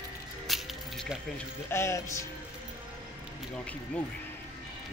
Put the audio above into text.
We just got finished with the abs. We're gonna keep it moving.